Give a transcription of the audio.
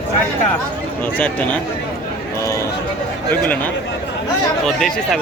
ও চারটা না? ও ওইগুলো না? ও দেশি ছাগল।